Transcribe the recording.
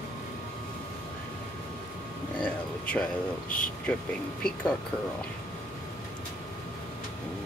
Yeah, we'll try a little stripping peacock herl.